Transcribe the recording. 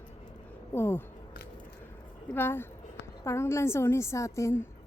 Oh. Diba? Parang lansones sa atin.